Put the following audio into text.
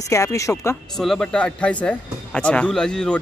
क्या है आपकी शॉप का? 16/28 है। अच्छा। अब्दुल अजीज रोड।